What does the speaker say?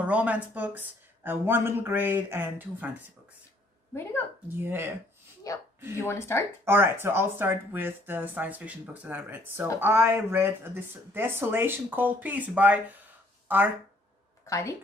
Romance books, one middle grade, and two fantasy books. Way to go. Yeah. Yep. You want to start? All right, so I'll start with the science fiction books that I read. So I read this Desolation Called Peace by Arkady.